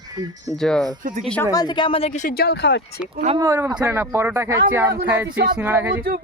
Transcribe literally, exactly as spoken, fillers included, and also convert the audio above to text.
জল। সকাল থেকে আমাদেরকে সে জল খাওয়াচ্ছে। আমি ওরকম ছিল না, পরোটা খেয়েছি, আম খেয়েছি, সিঙ্গাড়া খেয়েছি।